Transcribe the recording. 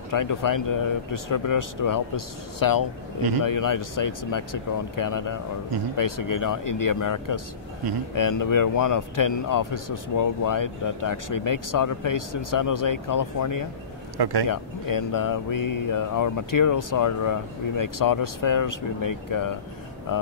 Trying to find distributors to help us sell in the United States and Mexico and Canada, or basically in the Americas. And we are one of 10 offices worldwide that actually makes solder paste in San Jose, California. Okay. Yeah, and our materials are, we make solder spheres, we make